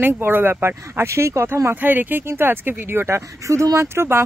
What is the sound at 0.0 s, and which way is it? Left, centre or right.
Speech, right.